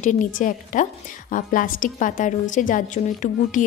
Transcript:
নিচে একটা প্লাস্টিক পাতা রয়েছে, যার জন্য একটু গুটিয়ে।